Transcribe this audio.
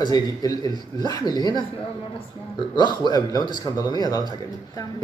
زي دي. اللحم اللي هنا أول مرة أسمعها. رخو قوي، لو انت اسكندرانيه هتعرف الحاجات دي.